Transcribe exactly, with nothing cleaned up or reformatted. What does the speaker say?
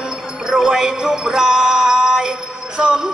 รวยทุกรายสม